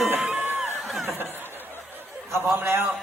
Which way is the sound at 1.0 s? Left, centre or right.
Right.